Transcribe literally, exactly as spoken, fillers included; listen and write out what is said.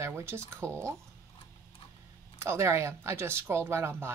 There, which is cool. Oh, there I am. I just scrolled right on by.